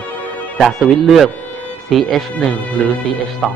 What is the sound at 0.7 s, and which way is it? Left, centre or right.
A man's voice, centre.